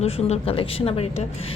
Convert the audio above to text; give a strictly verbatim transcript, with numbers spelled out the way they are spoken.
সুন্দর কালেকশন। আবার এটা।